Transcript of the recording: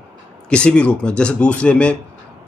किसी भी रूप में, जैसे दूसरे में।